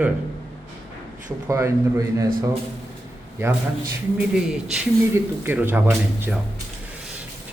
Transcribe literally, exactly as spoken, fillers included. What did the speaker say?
Supine으로 인해서 약 한 칠 밀리미터, 칠 밀리미터 두께로 잡아냈죠.